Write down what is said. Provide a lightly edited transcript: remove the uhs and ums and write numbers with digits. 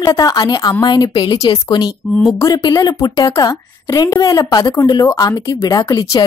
లత అనే అమ్మాయిని పెళ్లి చేసుకుని ముగ్గురు పిల్లలు పుట్టాక 2011లో ఆమెకి విడాకులిచ్చారు.